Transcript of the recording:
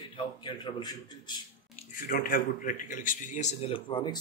and how we can troubleshoot it. If you don't have good practical experience in electronics,